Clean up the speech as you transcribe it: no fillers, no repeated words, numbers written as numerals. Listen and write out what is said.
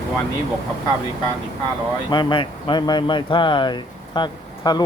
วันนี้บวกกับค่าบริการอีก500 ไม่ถ้าลูก